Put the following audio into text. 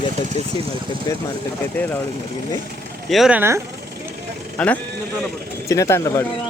జత వచ్చేసి మరి పెబ్బేరు మార్కెట్కి అయితే రావడం జరిగింది. ఎవరన్నా అన్నా? చిన్న తాండ్రపాడు.